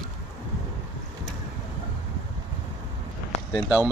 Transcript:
Tentar um.